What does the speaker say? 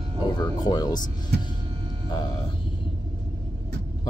over coils.